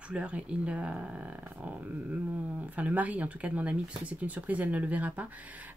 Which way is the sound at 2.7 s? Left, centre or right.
Right.